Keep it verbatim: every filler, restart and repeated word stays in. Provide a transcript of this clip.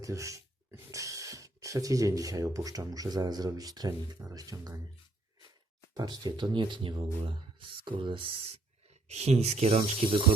Już trzeci dzień dzisiaj opuszczam. Muszę zaraz zrobić trening na rozciąganie. Patrzcie, to nie tnie w ogóle. Skórze z chińskie rączki wykonane.